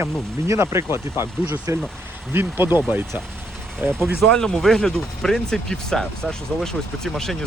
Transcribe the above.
Ну, мені, наприклад, і так дуже сильно він подобається. По візуальному вигляду, в принципі, все. Все, що залишилось по цій машині.